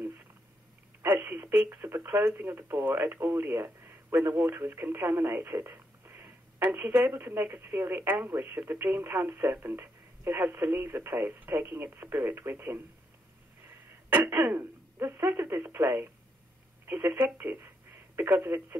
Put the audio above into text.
As she speaks of the closing of the bore at Ooldea when the water was contaminated. And she's able to make us feel the anguish of the Dreamtime serpent who has to leave the place, taking its spirit with him. The set of this play is effective because of its